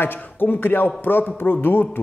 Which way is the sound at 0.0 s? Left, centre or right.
Left.